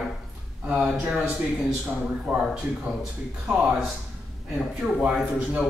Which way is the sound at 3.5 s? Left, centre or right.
Centre.